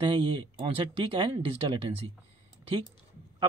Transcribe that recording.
हैं ये onset peak and digital latency, ठीक। अब।